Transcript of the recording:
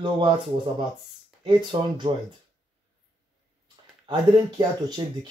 Kilowatts was about 800. I didn't care to check the